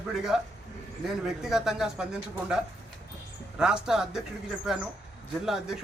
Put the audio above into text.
సభ్యుడిగా నేను వ్యక్తిగతంగా స్పందించకుండా రాష్ట్ర అధ్యక్షుడికి చెప్పాను, జిల్లా అధ్యక్షుడికి.